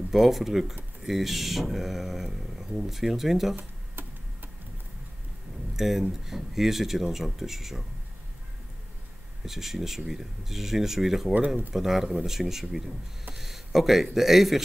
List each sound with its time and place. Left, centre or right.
0.1 s speech: centre
3.5 s tick-tock: right
5.8 s speech: centre
9.4 s speech: centre